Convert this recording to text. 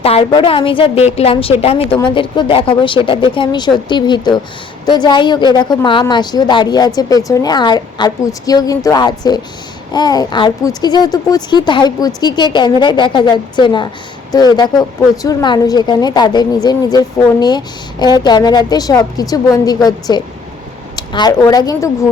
তারপরে আমি যা দেখলাম সেটা আমি তোমাদেরকেও দেখাবো, সেটা দেখে আমি সত্যি ভীত। তো যাই হোক, এ দেখো মা মাসিও দাঁড়িয়ে আছে পেছনে, আর আর পুচকিও কিন্তু আছে। হ্যাঁ, আর পুচকি যেহেতু পুচকি, তাই পুচকিকে ক্যামেরায় দেখা যাচ্ছে না। তো এ দেখো প্রচুর মানুষ এখানে তাদের নিজের নিজের ফোনে ক্যামেরাতে সব কিছু বন্দি করছে। আর ওরা কিন্তু।